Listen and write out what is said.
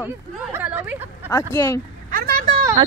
Nunca lo vi. ¿A quién? ¡Armando!